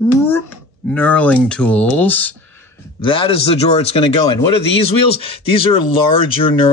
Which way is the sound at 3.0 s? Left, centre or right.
Centre.